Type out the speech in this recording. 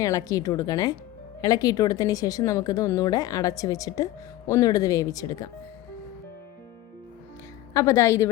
ഇളക്കിയിട്ട് കൊടുക്കണേ. ഇളക്കിയിട്ട് കൊടുത്തതിന് ശേഷം നമുക്കിത് ഒന്നുകൂടെ അടച്ച് വെച്ചിട്ട് ഒന്നുകൂടെ ഇത് വേവിച്ചെടുക്കാം. അപ്പോൾ ദാ ഇത്.